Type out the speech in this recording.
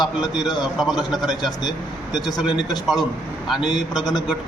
आपल्याला ती प्रभाग रचना करायची असते. त्याचे सगळे निकष पाळून आणि प्रगणक गट.